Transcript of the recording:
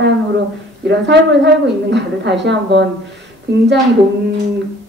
사람으로 이런 삶을 살고 있는가를 다시 한번 굉장히.